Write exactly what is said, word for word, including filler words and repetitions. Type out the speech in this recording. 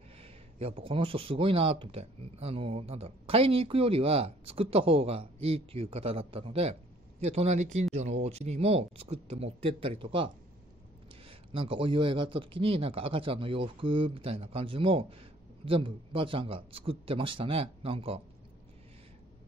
やっぱこの人すごいなと思って、あの、なんだろう、買いに行くよりは作った方がいいっていう方だったので、で、隣近所のお家にも作って持ってったりとか、なんかお祝いがあった時に、なんか赤ちゃんの洋服みたいな感じも全部ばあちゃんが作ってましたね。なんか。